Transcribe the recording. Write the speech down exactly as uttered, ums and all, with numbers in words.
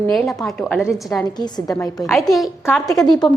కొన్నేళ్ల పాటు అలరించడానికి సిద్ధమైపోయింది. అయితే కార్తీక దీపం.